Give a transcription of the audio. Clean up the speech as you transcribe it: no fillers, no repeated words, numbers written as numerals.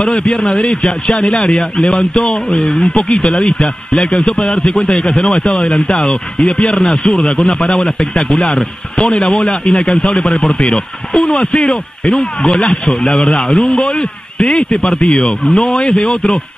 De pierna derecha, ya en el área, levantó un poquito la vista, le alcanzó para darse cuenta que Casanova estaba adelantado y de pierna zurda con una parábola espectacular, pone la bola inalcanzable para el portero. 1-0 en un golazo, la verdad, en un gol de este partido, no es de otro.